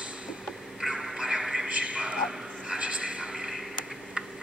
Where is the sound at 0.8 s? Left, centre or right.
Centre.